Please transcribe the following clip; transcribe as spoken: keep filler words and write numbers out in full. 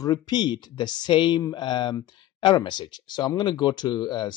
Repeat the same um, error message. So I'm gonna go to uh,